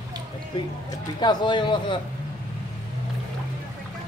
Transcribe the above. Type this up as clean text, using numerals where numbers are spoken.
El Picasso de ellos no hace nada.